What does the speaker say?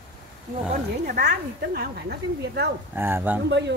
Nhưng mà con rể nhà bá thì tức là không phải nói tiếng Việt đâu. À vâng. Nhưng bây giờ.